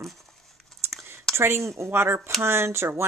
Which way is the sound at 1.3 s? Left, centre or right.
Right.